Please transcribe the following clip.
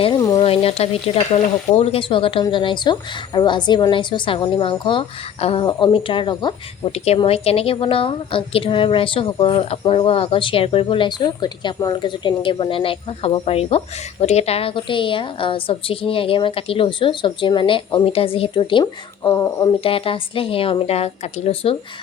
মোৰ অন্য এটা ভিডিঅ'ত আপোনালোক সকলোকে স্বাগতম জনাইছোঁ। আৰু আজি বনাইছোঁ ছাগলী মাংস অমিতাৰ লগত। গতিকে মই কেনেকৈ বনাওঁ, কি ধৰণে বনাইছোঁ, সকলো আপোনালোকৰ আগত শ্বেয়াৰ কৰিব ওলাইছোঁ। গতিকে আপোনালোকে যদি এনেকৈ বনাই নাই খোৱা, খাব পাৰিব। গতিকে তাৰ আগতে এয়া চব্জিখিনি আগে মই কাটি লৈছোঁ। চব্জি মানে অমিতা যিহেতু দিম, অমিতা এটা আছিলে, সেয়া অমিতা কাটি লৈছোঁ।